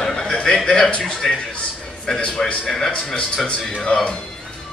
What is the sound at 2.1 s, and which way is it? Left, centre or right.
Speech, left.